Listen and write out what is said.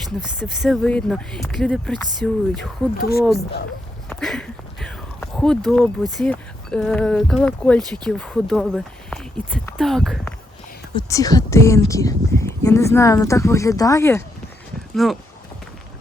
Все видно, як люди працюють, худобу, ці колокольчики в худоби. І це так. От ці хатинки. Я не знаю, воно так виглядає. Ну,